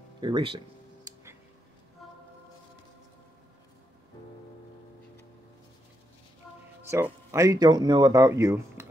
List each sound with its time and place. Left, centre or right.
0.2 s speech: centre
1.1 s music: centre
6.9 s speech: centre